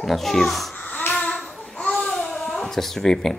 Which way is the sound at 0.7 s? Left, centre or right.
Left.